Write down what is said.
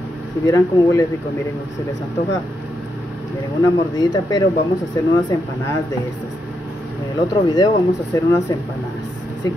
Si vieran cómo huele rico, miren, se les antoja. Miren, una mordidita, pero vamos a hacer unas empanadas de estas. En el otro video vamos a hacer unas empanadas. Así.